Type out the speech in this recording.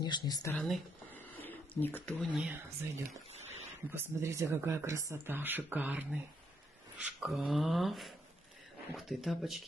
Внешней стороны никто не зайдет. Посмотрите, какая красота, шикарный шкаф. Ух ты, тапочки.